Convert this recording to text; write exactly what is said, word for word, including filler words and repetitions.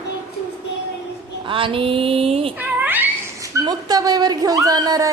आणि मुक्ताबाईवर घेऊन जाणार.